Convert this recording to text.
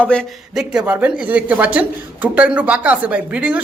দেখতে পারবেন। এই যে দেখতে পাচ্ছেন ঠোঁটটা কিন্তু বাঁকা আছে ভাই, ব্রিডিংয়ের।